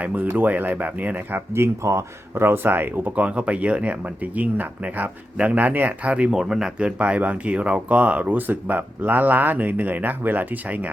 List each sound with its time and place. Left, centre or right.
0.0 s speech: right
1.5 s speech: right
3.2 s speech: right
6.3 s speech: centre; by 10.8 s right